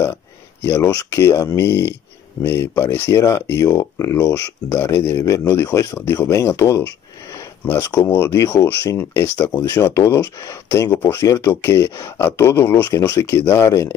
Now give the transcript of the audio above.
Y a los que a mí me pareciera, yo los daré de beber. No dijo esto, dijo, ven a todos. Mas como dijo sin esta condición a todos, tengo por cierto que a todos los que no se quedaren.